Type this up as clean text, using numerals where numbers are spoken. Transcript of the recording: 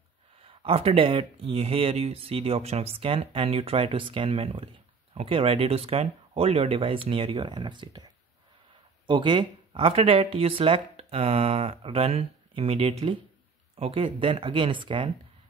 After that, here you see the option of scan and you try to scan manually. Okay, ready to scan, hold your device near your NFC tag. Okay, after that you select run immediately. Okay, then again scan.